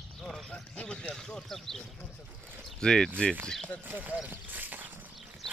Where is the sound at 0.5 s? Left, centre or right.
Centre.